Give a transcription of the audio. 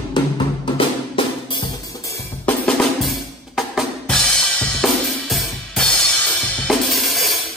(no speech)